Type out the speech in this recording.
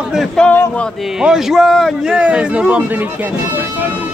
Défend, rejoignez-nous. 13 novembre 2015.